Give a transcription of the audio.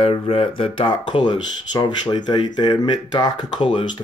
their dark colours. So obviously they emit darker colours the